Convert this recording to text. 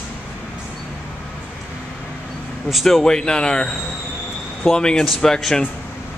We're still waiting on our plumbing inspection.